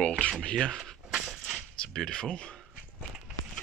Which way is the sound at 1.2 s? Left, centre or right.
Centre.